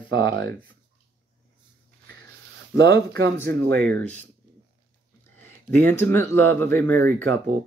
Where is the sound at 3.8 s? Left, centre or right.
Centre.